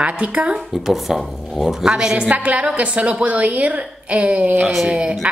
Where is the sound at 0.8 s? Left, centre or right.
Centre.